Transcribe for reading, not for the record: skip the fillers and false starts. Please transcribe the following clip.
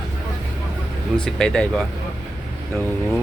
มึงสิไปได้บ่ โอ้